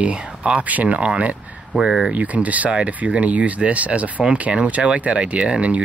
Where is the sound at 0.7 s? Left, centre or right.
Right.